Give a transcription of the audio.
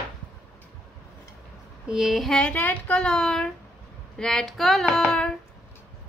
ये है red colour, red colour.